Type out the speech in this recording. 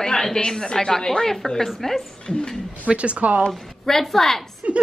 A game that I got Gloria for Christmas, which is called Red Flags.